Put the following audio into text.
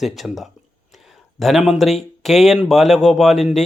ചന്ത. ധനമന്ത്രി KN ബാലഗോപാലിന്റെ.